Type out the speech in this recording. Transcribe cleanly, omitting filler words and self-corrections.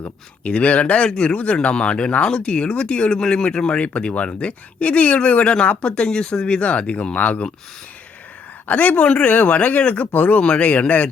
இதுவே 2022ஆம் ஆண்டு 477 மில்லிமீட்டர் மழை பதிவானது. இது இயல்பை விட 45% அதிகமாகும். அதே போன்று வடகிழக்கு பருவமழை.